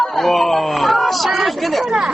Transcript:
와. 시끄러워 죽겠네.